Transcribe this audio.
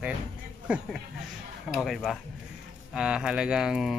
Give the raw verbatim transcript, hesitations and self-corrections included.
Okay ba? Ah, halagang